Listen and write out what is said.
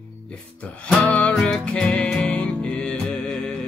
If the hurricane hits.